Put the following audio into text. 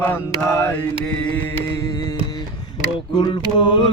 বান্ধাইলি। বকুল ফুল।